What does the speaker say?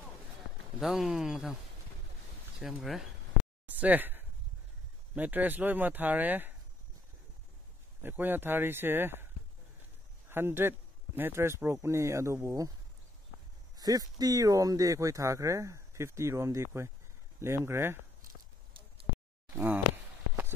ꯃꯊꯪ ꯃꯊꯪ ꯁꯦꯝꯈ꯭ꯔꯦ꯫ ꯁꯦ, mattress ꯂꯣꯏꯅꯃꯛ ꯊꯥꯔꯦ꯫ ꯑꯩꯈꯣꯏꯅ ꯊꯥꯔꯤꯁꯦ 100 mattress ꯄꯨꯔꯛꯄꯅꯤ, ꯑꯗꯨꯕꯨ 50 ꯔꯣꯝꯗꯤ ꯑꯩꯈꯣꯏ ꯊꯥꯈ꯭ꯔꯦ, 50 ꯔꯣꯝꯗꯤ ꯑꯩꯈꯣꯏ ꯂꯦꯝꯈ꯭ꯔꯦ꯫